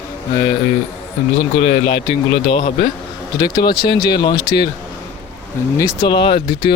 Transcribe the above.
নতুন করে লাইটিংগুলো দেওয়া হবে। তো দেখতে পাচ্ছেন যে লঞ্চটির নিচতলা দ্বিতীয়।